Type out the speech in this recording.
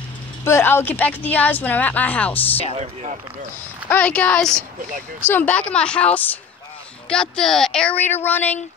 But I'll get back to you guys when I'm at my house. Alright guys, so I'm back at my house. Got the aerator running.